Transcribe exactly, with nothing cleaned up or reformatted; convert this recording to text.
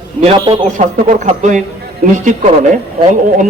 নিরাপদ ও স্বাস্থ্যকর খাদ্য নিশ্চিতকরণে হল ও অন্য।